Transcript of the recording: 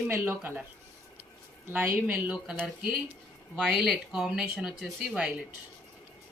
Yellow colour, lime yellow కలర్కి violet combination వచ్చేసి violet.